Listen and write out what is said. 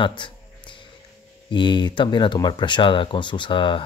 Y también a tomar prasada con sus